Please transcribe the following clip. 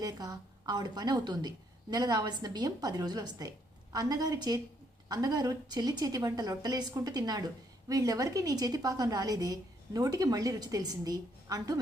లేక ఆవిడ పని అవుతుంది. నెల రావాల్సిన బియ్యం 10 రోజులు వస్తాయి. అన్నగారు చెల్లి చేతి వంట లొట్టలేసుకుంటూ తిన్నాడు. వీళ్ళెవరికీ నీ చేతి పాకం రాలేదే, నోటికి మళ్ళీ రుచి తెలిసింది అంటూ.